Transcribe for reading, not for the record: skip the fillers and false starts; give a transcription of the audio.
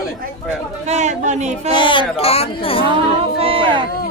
แฝดบ่นี่ แฝดกัน อ๋อ แฝด